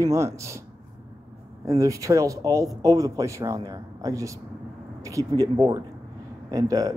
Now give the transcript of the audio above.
Months. And there's trails all over the place around there. I can just keep from getting bored. And